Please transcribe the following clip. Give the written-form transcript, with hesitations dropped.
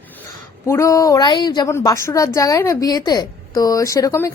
পুরো ওরাই যেমন বাসরাত জাগায় না বিয়েতে, তো সেরকমই।